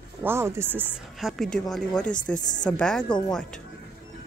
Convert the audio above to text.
Wow, this is Happy Diwali. What is this? It's a bag or what?